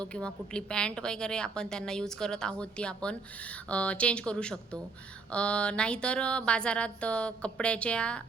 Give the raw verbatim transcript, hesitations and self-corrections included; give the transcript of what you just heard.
किंवा कुठली पॅन्ट वगैरे आपण त्यांना यूज करत आहोत ती आपण चेंज करू शकतो. नाहीतर बाजारात कपड्याच्या.